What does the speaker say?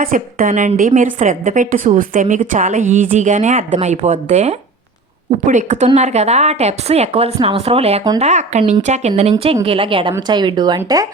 చెప్తానండి, మీరు శ్రద్ధ పెట్టి చూస్తే మీకు చాలా ఈజీగానే అర్థమైపోద్ది. ఇప్పుడు ఎక్కుతున్నారు కదా, ఆ స్టెప్స్ ఎక్కవలసిన అవసరం లేకుండా అక్కడి నుంచి ఆ కింద నుంచి ఇంక ఇలా ఎడమ సైడు అంటే.